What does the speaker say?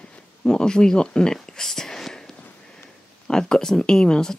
What have we got next? I've got some emails.